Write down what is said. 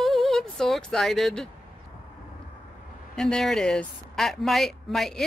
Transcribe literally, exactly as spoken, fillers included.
I'm so excited. And there it is. I, my, my